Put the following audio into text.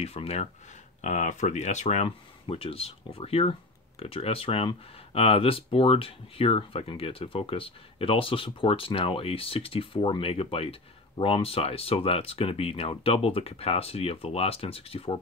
From there for the SRAM, which is over here. Got your SRAM. This board here, if I can get to focus, it also supports now a 64 megabyte ROM size. So that's going to be now double the capacity of the last N64.